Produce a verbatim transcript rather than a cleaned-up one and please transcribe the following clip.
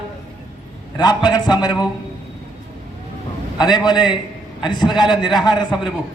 രാപ്പകൽ സമരവും അതേപോലെ അനിശ്ചിതകാല നിരാഹാര സമരവും.